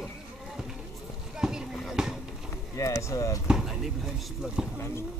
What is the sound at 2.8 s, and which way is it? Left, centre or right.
Speech, left.